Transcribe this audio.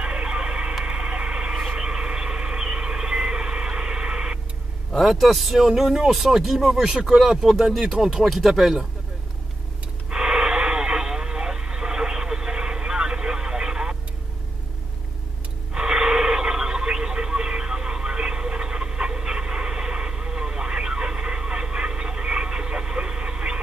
Attention, nounours en guimauve au chocolat pour Dundee 33 qui t'appelle.